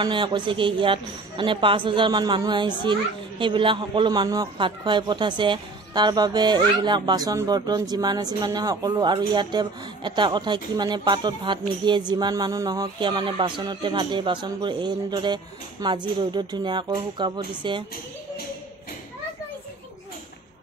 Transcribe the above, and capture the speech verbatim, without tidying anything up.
মানুহে কৈছে কি ইয়াত মানে পাঁচ হাজাৰমান মানুহ আহিছিল, সেইবিলাক সকলো মানুহক ভাত খুৱাই পঠাইছে। তাৰ বাবে এইবিলাক বাচন বৰ্তন যিমান আছিল মানে সকলো। আৰু ইয়াতে এটা কথা কি মানে পাতত ভাত নিদিয়ে, যিমান মানুহ নহওক কিয় মানে বাচনতে ভাত দিয়ে। বাচনবোৰ এনেদৰে মাজি ৰ'দত ধুনীয়াকৈ শুকাব দিছে।